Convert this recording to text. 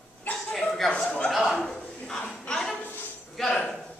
Just can't figure out what's going on. I don't. We've got a